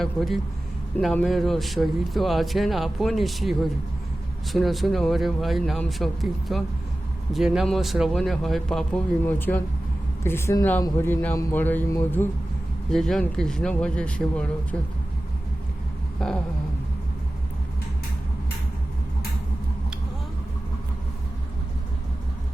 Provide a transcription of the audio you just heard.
করি, নামের সহিত আছেন আপনি শ্রীহরি। শুনো শুনো ওরে ভাই নাম সংকীর্তন, যে নাম শ্রবণে হয় পাপ বিমোচন। কৃষ্ণ নাম হরি নাম বড়ই মধুর, যেজন কৃষ্ণ ভজে সে বড় চতুর।